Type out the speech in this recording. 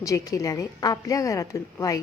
जे केल्याने आपल्या घरातून वाईट.